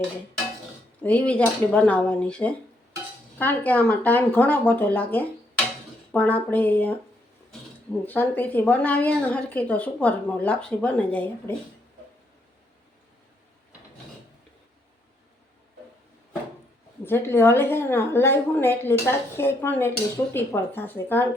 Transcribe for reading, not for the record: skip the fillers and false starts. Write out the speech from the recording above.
તો એવી જ આપણે બનાવવાની છે, કારણ કે આમાં ટાઈમ ઘણો બધો લાગે, પણ આપણે શાંતિથી બનાવીએ ને સરખી તો સુપર લાપસી બની જાય આપણે. જેટલી હલે ને હલાવ્યું ને એટલી પાકી પણ એટલી છૂટી પણ થશે, કારણ.